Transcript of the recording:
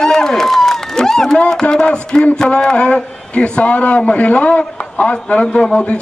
इतना ज्यादा स्कीम चलाया है कि सारा महिला आज नरेंद्र मोदी।